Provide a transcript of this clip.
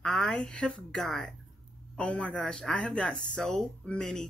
I have got, oh my gosh, I have got so many